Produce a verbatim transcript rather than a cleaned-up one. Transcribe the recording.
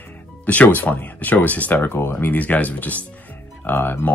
The show was funny. The show was hysterical. I mean, these guys were just uh,